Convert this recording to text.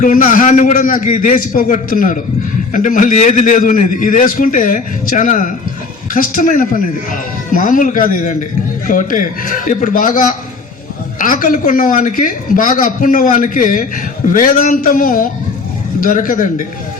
ఉన్న అహాన్ని కూడా నాకు ఇది వేసి పోగొడుతున్నాడు. అంటే మళ్ళీ ఏది లేదు అనేది ఇది వేసుకుంటే చాలా కష్టమైన పని, ఇది మామూలు కాదు ఇదండి. కాబట్టి ఇప్పుడు బాగా ఆకలి కొన్నవానికి, బాగా అప్పున్నవానికి వేదాంతము దొరకదండి.